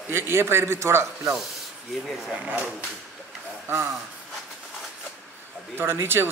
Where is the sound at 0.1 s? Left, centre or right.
Right.